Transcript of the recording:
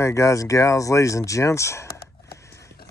All right, guys and gals, ladies and gents.